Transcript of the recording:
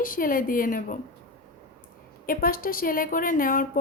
সেলাই দিয়ে নেব। এ পাশটা সেলাই করে নেওয়ার পর।